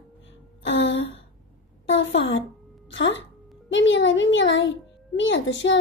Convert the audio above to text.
ตาฝาด คะ ไม่มีอะไรไม่มีอะไร ไม่อยากจะเชื่อ